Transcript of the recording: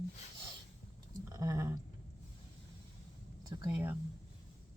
So kaya.